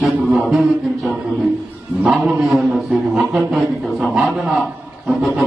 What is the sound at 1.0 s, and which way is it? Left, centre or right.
Speech, centre.